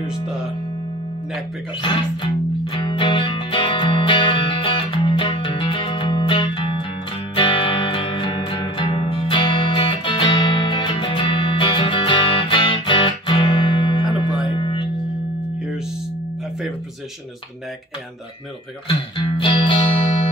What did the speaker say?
Here's the neck pickup. Kind of bright. Here's my favorite position is the neck and the middle pickup.